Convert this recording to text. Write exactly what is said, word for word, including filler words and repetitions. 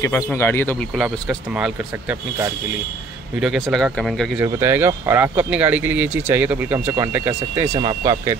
के पास में गाड़ी है तो बिल्कुल आप इसका इस्तेमाल कर सकते हैं अपनी कार के लिए। वीडियो कैसा लगा कमेंट करके जरूर बताइएगा, और आपको अपनी गाड़ी के लिए ये चीज़ चाहिए तो बिल्कुल हमसे कांटेक्ट कर सकते हैं। इसे हम आपको आपके।